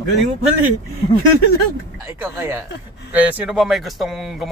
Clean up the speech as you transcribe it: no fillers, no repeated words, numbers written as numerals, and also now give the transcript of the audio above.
Galing mo pala eh. Ganun lang. Ikaw kaya? Kaya sino ba may gustong gumawa?